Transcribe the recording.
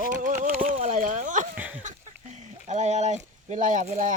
โอ้โอ้โอ้โอ้อะไรอะ อะไรอะไรเป็นไรอ่ะเป็นไร